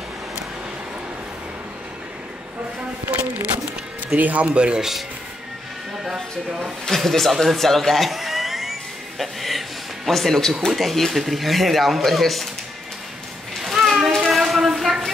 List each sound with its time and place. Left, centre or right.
4.2 s speech: right
4.6 s speech: centre
6.9 s speech: centre
9.2 s a sound: centre
10.7 s speech: centre
13.6 s a sound: centre